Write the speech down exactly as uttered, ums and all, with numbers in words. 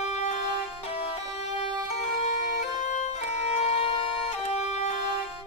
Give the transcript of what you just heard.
(no speech)